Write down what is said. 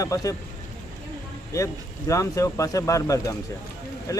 પાસે એક ગ્રામ સેવક પાસે 12 12 ગામ છે. એટલે.